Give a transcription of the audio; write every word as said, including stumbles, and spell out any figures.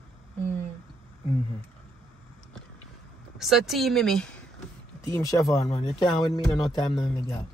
Mm. Mm-hmm. So team Mimi. Team Chevon, man. You can't win me no, no time now, my girl.